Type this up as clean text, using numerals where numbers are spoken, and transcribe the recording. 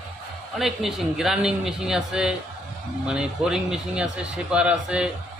অনেক machine, grinding machine আছে, মানে বোরিং মেশিন আছে, শেপার আছে।